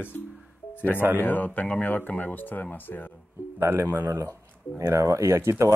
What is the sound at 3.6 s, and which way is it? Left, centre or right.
Speech, right.